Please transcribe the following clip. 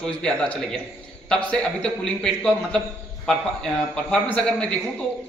24 भी आधा चले गया, तब से अभी तक कूलिंग पैड का मतलब परफॉर्मेंस अगर मैं देखूं तो।